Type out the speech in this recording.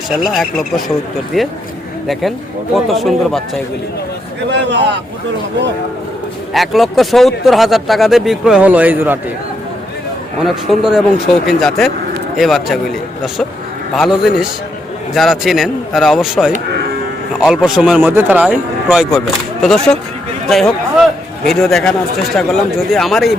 ইনশাল্লাহ 1,70,000 দিয়ে। দেখেন কত সুন্দর বাচ্চা এগুলি। 1,70,000 টাকা দিয়ে বিক্রয় হলো এই জোড়াটি। অনেক সুন্দর এবং শৌখিন জাতের এই বাচ্চাগুলি। দর্শক, ভালো জিনিস যারা চেনেন তারা অবশ্যই অল্প সময়ের মধ্যে তারাই ক্রয় করবে। তো দর্শক, যাই হোক, ভিডিও দেখানোর চেষ্টা করলাম। যদি আমার এই